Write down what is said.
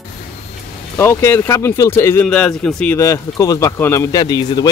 Okay, the cabin filter is in there, as you can see there. The cover's back on. I mean, dead easy. The way